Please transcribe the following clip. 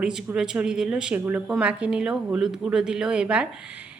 মরিচ গুঁড়ো ছড়িয়ে দিল, সেগুলোকেও মাখিয়ে নিল, হলুদ গুঁড়ো দিল। এবার।